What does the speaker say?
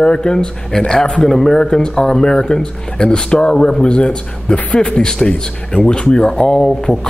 Americans and African Americans are Americans, and the star represents the 50 states in which we are all